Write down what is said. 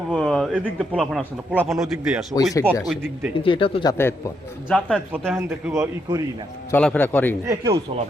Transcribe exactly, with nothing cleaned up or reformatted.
এদিক দিয়ে পোলাপান আসে না, পোলাপান ওদিক দিয়ে আসে, ওই পথ ওই সাইড দিয়ে আসে। ওই দিক দিয়ে। কিন্তু এটা তো যাতায়াত পথ, যাতায়াত পথ এখন দেখে ই করি না, চলাফেরা করেই না। এ কেউ চলা।